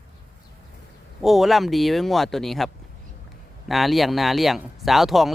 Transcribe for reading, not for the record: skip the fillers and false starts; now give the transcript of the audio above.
โอ้ ลำดีไว้งัวตัวนี้ครับ น่าเลี้ยง น่าเลี้ยง สาวท้อง